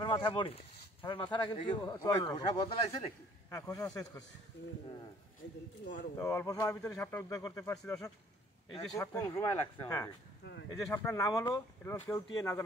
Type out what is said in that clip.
মাথা মণি, সাপের মাথাটা কিন্তু খোসা বদলাইছে নাকি? হ্যাঁ, খোসা চেঞ্জ করছে। তো অল্প সময়ের ভিতরে সাপটা উদ্ধার করতে পারছি দর্শক। এই যে সাপটা কম সময় লাগছে। হ্যাঁ, এই যে সাপটার নাম হলো, এটা হলো কেউটিয়ে নাজা।